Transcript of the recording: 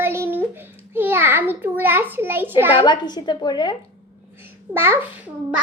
বলিনি, আমি চুল আসলাই। বাবা কিসেতে পড়ে? বা।